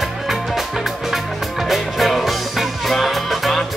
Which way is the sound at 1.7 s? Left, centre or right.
Centre.